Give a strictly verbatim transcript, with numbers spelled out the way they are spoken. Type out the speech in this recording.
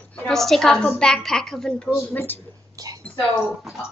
Let's take off a backpack of improvement. So.